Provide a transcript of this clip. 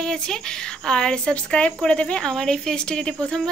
লেগেছে। আর সাবস্ক্রাইব করে দেবে আমার এই পেজটি যদি প্রথমবার।